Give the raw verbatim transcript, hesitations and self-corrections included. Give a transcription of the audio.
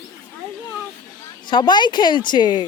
সবাই খেলছে।